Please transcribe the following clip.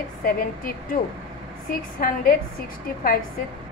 72, 665 से।